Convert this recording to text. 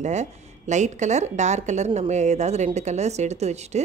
Light colour, dark colour நம்ம ஏதாவது ரெண்டு கலர்ஸ் எடுத்து வச்சுட்டு.